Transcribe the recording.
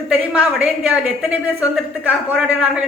தெரியுமா வட இந்தியாவில் எத்தனை பேர் சுதந்திரத்துக்காக போராடினார்கள்?